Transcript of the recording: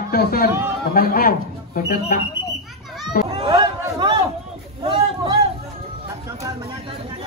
ចុះសិន កុំឲ្យអូទៅចិត្តដាក់។